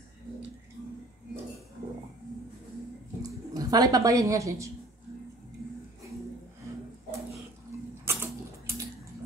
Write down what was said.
Fala aí pra baianinha, gente.